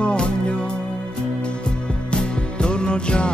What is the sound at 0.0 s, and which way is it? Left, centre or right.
Music, left.